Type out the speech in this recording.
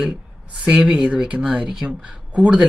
Save ചെയ്ത് വെക്കുന്നതായിരിക്കും കൂടുതൽ.